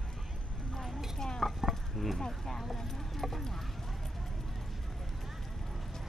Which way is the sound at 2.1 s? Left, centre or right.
Centre.